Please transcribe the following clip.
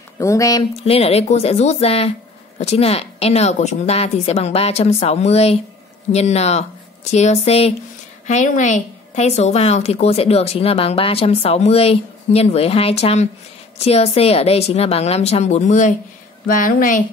Đúng không các em? Nên ở đây cô sẽ rút ra, đó chính là N của chúng ta thì sẽ bằng 360 nhân N chia cho C. Hay lúc này thay số vào thì cô sẽ được chính là bằng 360 nhân với 200 chia cho C ở đây chính là bằng 540. Và lúc này